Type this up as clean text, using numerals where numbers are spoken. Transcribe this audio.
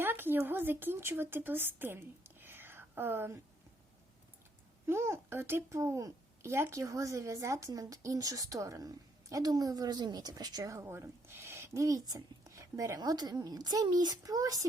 Як його закінчувати плести? Ну, типу, як його зав'язати на іншу сторону. Я думаю, ви розумієте, про що я говорю. Дивіться, беремо. От це мій спосіб.